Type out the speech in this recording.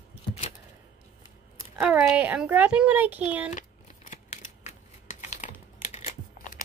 Alright, I'm grabbing what I can.